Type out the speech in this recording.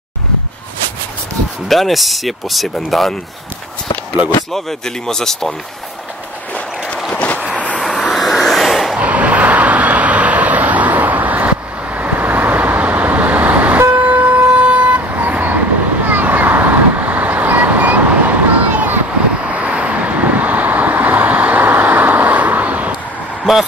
Danes je poseben dan. Blagoslove delimo zastonj.